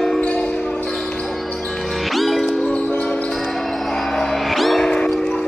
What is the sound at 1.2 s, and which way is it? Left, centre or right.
Music, centre.